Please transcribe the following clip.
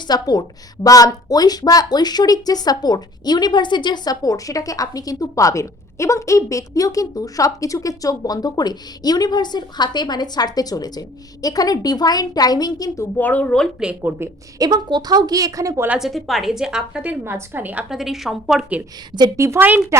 Support বা ঐশ্বরিক যে সাপোর্ট, ইউনিভার্সের যে সাপোর্ট, সেটাকে আপনি কিন্তু পাবেন। এবং এই ব্যক্তিও কিন্তু সব কিছুকে চোখ বন্ধ করে ইউনিভার্সের হাতে মানে ছাড়তে চলেছে। এখানে ডিভাইন টাইমিং কিন্তু বড় রোল প্লে করবে এবং কোথাও গিয়ে এখানে বলা যেতে পারে যে আপনাদের মাঝখানে আপনাদের এই সম্পর্কের যে ডিভাইন